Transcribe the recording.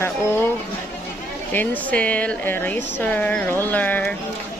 Og pencil, eraser, roller.